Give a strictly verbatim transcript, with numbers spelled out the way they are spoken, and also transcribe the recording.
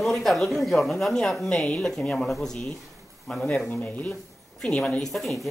Con un ritardo di un giorno la mia mail, chiamiamola così, ma non era un'email, finiva negli Stati Uniti.